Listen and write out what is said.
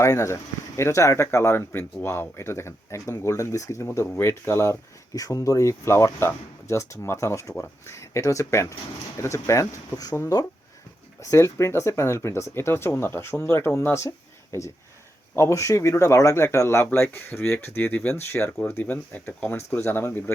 হারাই না যায়। এটা হচ্ছে আরেকটা colour and print. Wow, এটা দেখেন একদম গোল্ডেন বিস্কিটের মধ্যে রেড কালার, কি সুন্দর এই ফ্লাওয়ারটা, জাস্ট মাথা নষ্ট করা। এটা হচ্ছে প্যান্ট, এটা হচ্ছে প্যান্ট, খুব সুন্দর সেলফ প্রিন্ট আছে, প্যানেল প্রিন্ট আছে। এটা হচ্ছে ওন্নাটা, সুন্দর একটা ওন্না আছে। এই যে অবশ্যই ভিডিওটা ভালো লাগলে একটা love like react দিয়ে দিবেন, শেয়ার করে দিবেন, একটা কমেন্টস করে জানাবেন ভিডিওটা।